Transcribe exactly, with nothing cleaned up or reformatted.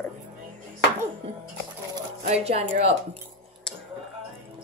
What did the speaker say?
All right, John, you're up.